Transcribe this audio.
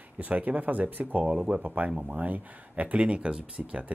Isso aí quem vai fazer é psicólogo, é papai e mamãe, é clínicas de psiquiatria.